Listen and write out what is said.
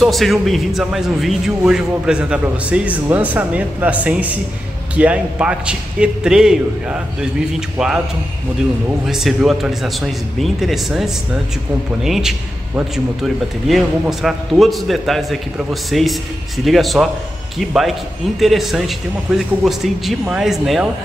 Pessoal, sejam bem-vindos a mais um vídeo. Hoje eu vou apresentar para vocês o lançamento da Sense, que é a Impact E-Trail, já 2024, modelo novo, recebeu atualizações bem interessantes, tanto de componente quanto de motor e bateria. Eu vou mostrar todos os detalhes aqui para vocês. Se liga só, que bike interessante. Tem uma coisa que eu gostei demais nela,